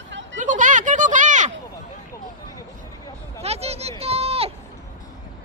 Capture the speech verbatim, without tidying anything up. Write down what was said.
끌고 가, 끌고 가! 자신 있게.